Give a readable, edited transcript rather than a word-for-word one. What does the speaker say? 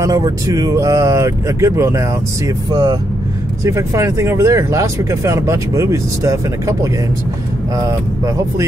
On over to a Goodwill now and see if I can find anything over there. Last week I found a bunch of movies and stuff in a couple of games, but hopefully.